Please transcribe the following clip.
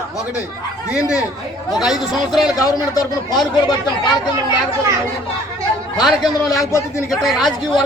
ఒకటి దీన్ని ఒక 5 సంవత్సరాలు గవర్నమెంట్ తరఫున పాలు కూడా పట్టాం. పాల కేంద్రం లేకపోతే దీనికి ఇట్లా రాజకీయ.